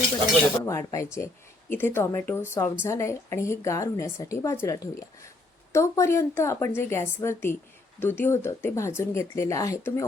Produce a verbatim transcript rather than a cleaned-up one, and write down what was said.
पर्यंत आपण वाट पाहायची आहे. इथे टोमॅटो सॉफ्ट झालं आहे आणि हे गार होण्यासाठी बाजूला ठेवूया. तोपर्यंत आपण जे गॅसवरती दुधी होतं ते भाजून घेतलेलं आहे. तुम्ही.